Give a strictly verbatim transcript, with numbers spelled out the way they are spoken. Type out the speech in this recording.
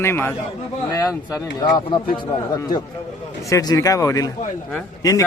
नाही माझा. नाही, अजून चालेल. अपना फिक्स भाव रखते. सेठजीने काय भाव दिला? यांनी?